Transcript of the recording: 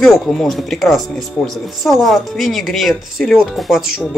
Свеклу можно прекрасно использовать в салат, винегрет, селедку под шубой.